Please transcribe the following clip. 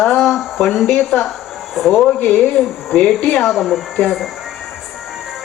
ಪಂಡಿತ ಹೋಗಿ ಭೇಟಿ ಆದ ಮುತ್ಯಾಗ.